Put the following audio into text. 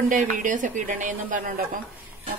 വീഡിയോസൊക്കെ ഇടണേന്നും പറഞ്ഞുകൊണ്ട്. അപ്പം.